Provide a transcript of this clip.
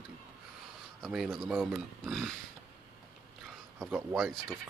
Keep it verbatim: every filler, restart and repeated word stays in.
I mean, at the moment, I've got white stuff.